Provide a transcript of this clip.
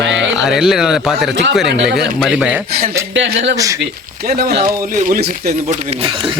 R ಎಲ್ಲೆ ನನ್ನ ಪಾತ್ರ ತಿಕ್ವೇರ್ ಎಂಗ್ಲೆಗ್ ಮದಿಮಯ. ನಾವು ಒಲಿ ಸುತ್ತೆ ಬೊಟ್ಟು.